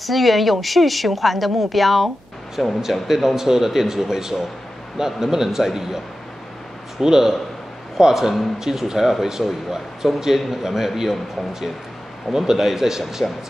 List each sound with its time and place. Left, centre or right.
0.0 s speech: centre
2.8 s a man's voice: centre
7.0 s a man's voice: centre
12.3 s a man's voice: centre